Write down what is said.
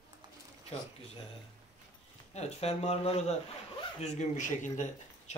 Çok güzel. Evet, fermuarları da düzgün bir şekilde.